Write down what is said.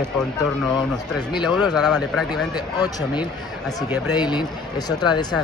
Por en torno a unos 3.000 euros, ahora vale prácticamente 8.000, así que Breitling es otra de esas